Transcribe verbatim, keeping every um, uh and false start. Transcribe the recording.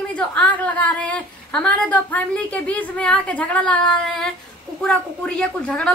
में जो आग लगा रहे हैं, हमारे दो फैमिली के बीच में आके झगड़ा लगा रहे हैं, कुकुरा कुकुरिया कुछ झगड़ा।